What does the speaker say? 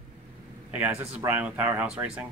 Hey guys, this is Brian with Powerhouse Racing.